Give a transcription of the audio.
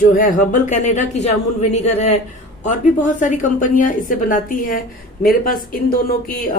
जो है herbal Canada की जामुन विनेगर है, और भी बहुत सारी कंपनियां इसे बनाती है। मेरे पास इन दोनों की।